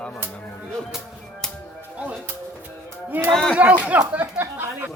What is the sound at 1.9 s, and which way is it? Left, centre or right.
Music, centre.